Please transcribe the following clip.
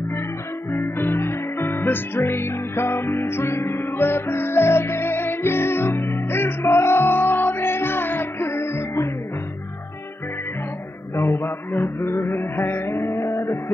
This dream come true of loving you is more than I could wish. No, I've never had a